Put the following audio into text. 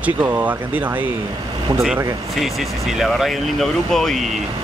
Chicos argentinos ahí juntos de RG. Sí, la verdad que es un lindo grupo y